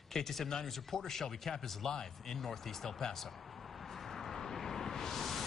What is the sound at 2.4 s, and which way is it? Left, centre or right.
Speech, centre.